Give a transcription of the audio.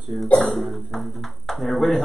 2 comma infinity. There, way to